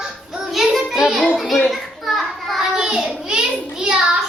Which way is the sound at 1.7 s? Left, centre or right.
Centre.